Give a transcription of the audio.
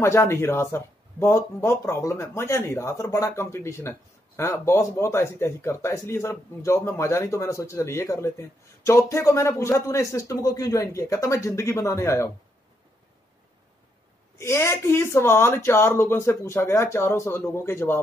मजा नहीं रहा सर, बहुत बहुत प्रॉब्लम है, मजा नहीं रहा सर, बड़ा कंपटीशन है, बॉस बहुत ऐसी तैसी करता है, इसलिए सर जॉब में मजा नहीं, तो मैंने सोचा चलिए ये कर लेते हैं। चौथे को मैंने पूछा तूने इस सिस्टम को क्यों ज्वाइन किया? कहता मैं जिंदगी बनाने आया हूं। एक ही सवाल चार लोगों से पूछा गया, चारों लोगों के जवाब।